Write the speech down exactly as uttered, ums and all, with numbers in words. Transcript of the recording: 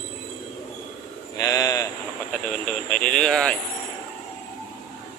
เออเราก็จะเดินเดินไปเรื่อยๆ